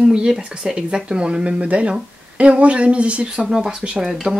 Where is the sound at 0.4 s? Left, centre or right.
Centre.